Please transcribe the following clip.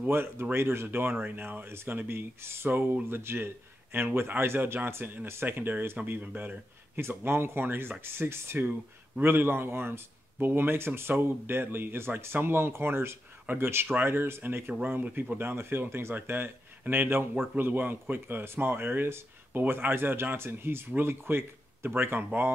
What the Raiders are doing right now is going to be so legit. And with Isaiah Johnson in the secondary, it's going to be even better. He's a long corner. He's like 6'2", really long arms. But what makes him so deadly is like some long corners are good striders and they can run with people down the field and things like that. And they don't work really well in quick, small areas. But with Isaiah Johnson, he's really quick to break on ball.